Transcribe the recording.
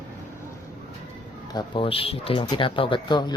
Tapos ito yung pinapaugat ko.